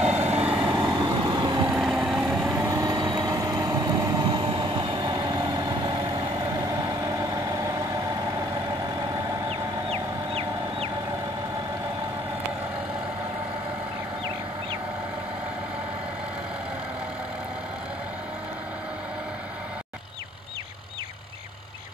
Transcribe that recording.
(no speech)